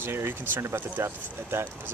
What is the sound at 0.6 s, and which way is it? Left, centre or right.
Speech, right.